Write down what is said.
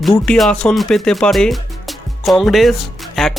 2টি আসন পেতে পারে, কংগ্রেস 1।